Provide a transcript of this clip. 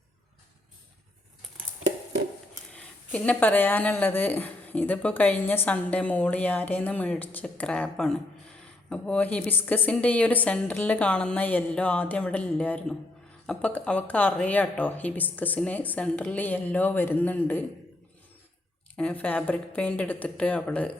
പിന്നെ പറയാനുള്ളത്, ഇതിപ്പോൾ കഴിഞ്ഞ സൺഡേ മോള് യാരേന്ന് മേടിച്ച ക്രാബാണ്. അപ്പോൾ ഹിബിസ്കസിന്റെ ഈ ഒരു സെൻറ്ററിൽ കാണുന്ന യെല്ലോ ആദ്യം ഇവിടെ ഇല്ലായിരുന്നു. അപ്പോൾ അവൾക്ക് അറിയാം കേട്ടോ, ഹിബിസ്കസിന് സെൻറ്ററിൽ യെല്ലോ വരുന്നുണ്ട്. ഫാബ്രിക് പെയിന്റ് എടുത്തിട്ട് അവൾ